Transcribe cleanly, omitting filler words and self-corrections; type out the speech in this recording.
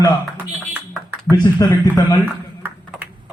വിശിഷ്ട വ്യക്തിത്വങ്ങൾ.